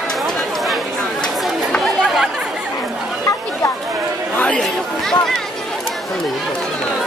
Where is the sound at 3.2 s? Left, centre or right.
Left.